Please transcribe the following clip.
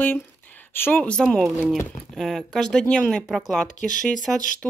Що в замовленні? Каждодневные прокладки 60 штук.